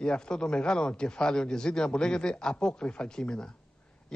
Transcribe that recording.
Για αυτό το μεγάλο κεφάλαιο και ζήτημα που λέγεται απόκρυφα κείμενα.